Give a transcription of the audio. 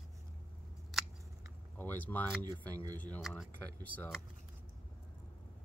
Always mind your fingers, you don't want to cut yourself.